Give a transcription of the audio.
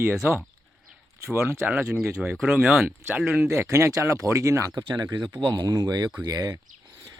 위해서 주원은 잘라주는 게 좋아요. 그러면 자르는데 그냥 잘라 버리기는 아깝잖아요. 그래서 뽑아 먹는 거예요, 그게.